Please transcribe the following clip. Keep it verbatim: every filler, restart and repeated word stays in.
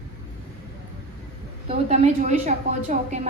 તો તમે જોઈ શકો છો કે.